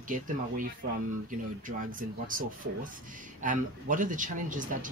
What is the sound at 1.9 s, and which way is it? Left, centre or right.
Speech, right.